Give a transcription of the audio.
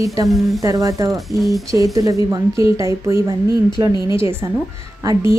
తర్వాత ఈ చేతులవి వంకీల్ టైప్ ఇవన్నీ ఇంట్లో నేనే చేశాను. ఆ.